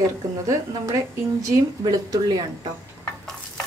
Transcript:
ചേർക്കുന്നത് നമ്മുടെ ഇഞ്ചിയും വെളുത്തുള്ളിയാണ് കേട്ടോ.